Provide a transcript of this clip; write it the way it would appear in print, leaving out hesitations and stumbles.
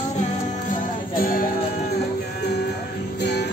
(no speech)